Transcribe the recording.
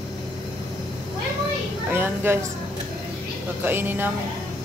Ayan guys. Kakainin namin.